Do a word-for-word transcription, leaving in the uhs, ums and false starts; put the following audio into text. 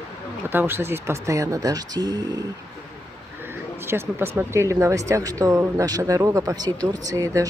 Потому что здесь постоянно дожди. Сейчас мы посмотрели в новостях, что наша дорога по всей Турции дожди.